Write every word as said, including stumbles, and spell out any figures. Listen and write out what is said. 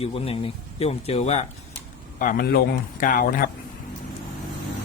อยู่ตำแหน่งหนึ่งที่ผมเจอว่า อ่ามันลงกาวนะครับ